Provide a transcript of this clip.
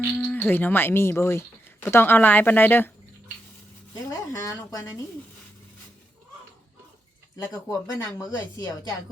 เฮ้ย หน่อไม้มีบ่เฮ้ย บ่ต้องเอาหลายปานใดเด้อ จักแล้วหาลงไปนะนี่ แล้วก็ขวมไปนั่งมาเอื้อยเสี่ยวจ้าง